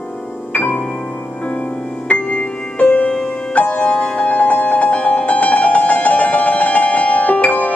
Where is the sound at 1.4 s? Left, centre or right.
Left.